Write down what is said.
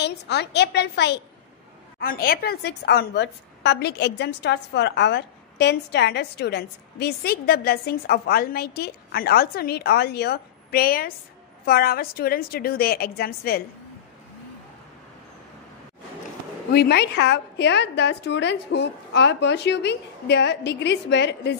Ends on April 5. On April 6 onwards, public exam starts for our 10th standard students. We seek the blessings of Almighty and also need all your prayers for our students to do their exams well. We might have here the students who are pursuing their degrees were.